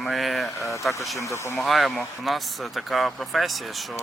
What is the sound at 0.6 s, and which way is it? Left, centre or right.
Speech, left.